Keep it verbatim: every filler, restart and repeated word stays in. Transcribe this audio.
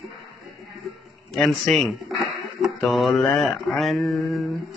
And sing. Tola'al.